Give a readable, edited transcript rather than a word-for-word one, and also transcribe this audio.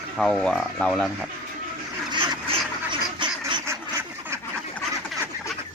เข้าเราแล้วนะครับ